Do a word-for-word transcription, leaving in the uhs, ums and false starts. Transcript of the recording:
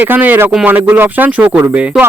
এখানে এরকম অনেকগুলো অপশন শো করবে। তো।